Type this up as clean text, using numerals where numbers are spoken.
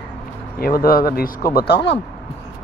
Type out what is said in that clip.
ये બધું अगर इसको बताओ ना।